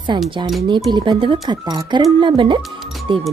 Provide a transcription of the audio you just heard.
සංජානනය පිළිබඳව කතා කරනු ලබන දෙවන.